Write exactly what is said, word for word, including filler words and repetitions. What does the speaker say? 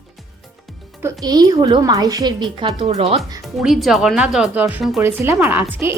তো এই হলো মাহেশের বিখ্যাত রথ। পুরীর জগন্নাথ রথ দর্শন করেছিলাম, আর আজকে।